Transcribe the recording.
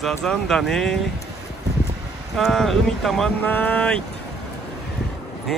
ザザンだね。あー、海たまんない。ね。